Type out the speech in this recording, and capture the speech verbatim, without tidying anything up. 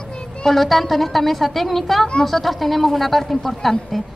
Por lo tanto, en esta mesa técnica nosotros tenemos una parte importante.